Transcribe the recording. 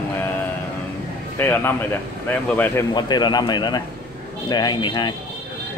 TL5 này đẹp. Đây em vừa về thêm một con TL5 này nữa này. Đây 2012.